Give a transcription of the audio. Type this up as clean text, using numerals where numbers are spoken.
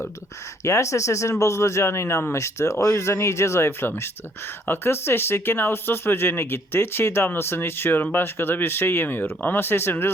Yerse sesinin bozulacağına inanmıştı. O yüzden iyice zayıflamıştı. Akılsız eşek gene Ağustos böceğine gitti. Çiğ damlasını içiyorum, başka da bir şey yemiyorum. Ama sesim de